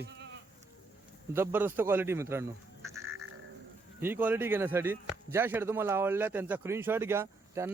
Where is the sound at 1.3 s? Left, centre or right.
Centre.